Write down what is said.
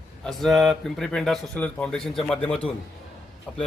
आज पिंपरी पेंढार सोशल फाउंडेशनच्या माध्यमातून आपल्या.